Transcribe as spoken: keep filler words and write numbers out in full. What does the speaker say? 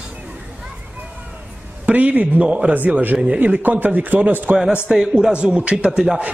Prividno razilaženje ili kontradiktornost koja nastaje u razumu čitatelja.